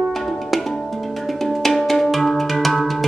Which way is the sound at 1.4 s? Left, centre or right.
Centre.